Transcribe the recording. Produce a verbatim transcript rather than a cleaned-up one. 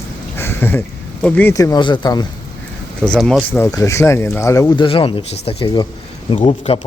Pobity może tam to za mocne określenie, no ale uderzony przez takiego głupka.